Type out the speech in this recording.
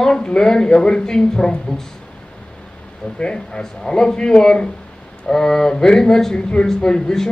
Can't learn everything from books. Okay, as all of you are very much influenced by visual.